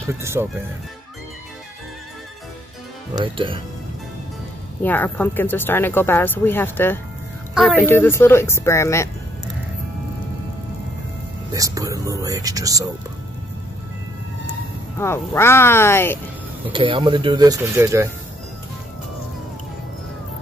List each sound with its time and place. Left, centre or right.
0.0 s speech: centre
3.2 s speech: centre
4.8 s speech: centre
11.5 s speech: centre
15.0 s speech: centre
16.7 s speech: centre